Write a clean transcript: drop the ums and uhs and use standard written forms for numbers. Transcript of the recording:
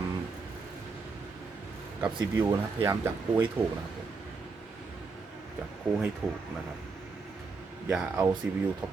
กับ CPU นะครับ พยายามจับคู่ให้ถูกนะครับผม จับคู่ให้ถูกนะครับ อย่าเอา CPU